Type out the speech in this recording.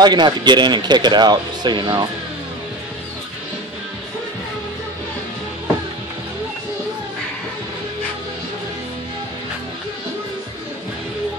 I'm gonna have to get in and kick it out, just so you know.